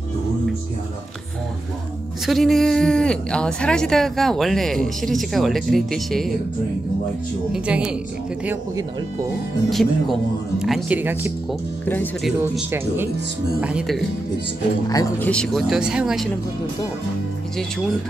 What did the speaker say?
The rooms count up to 41. 소리는 사라지다가 원래 시리즈가 원래 그랬듯이 굉장히 그 대역폭이 넓고 깊고 안길이가 깊고 그런 소리로 굉장히 많이들 알고 계시고 또 사용하시는 분들도 굉장히 좋은.